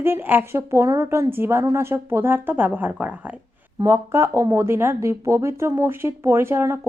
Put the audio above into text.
প্রতিদিন 115 টন জীবাণুনাশক পদার্থ ব্যবহার করা হয়। মক্কা ও মদিনার দুই পবিত্র মসজিদ পরিচালনা।